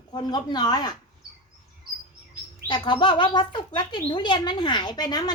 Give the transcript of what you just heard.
คนงบน้อยอ่ะ แต่เขาบอกว่าพอสุกแล้วกลิ่นทุเรียนมันหายไปนะ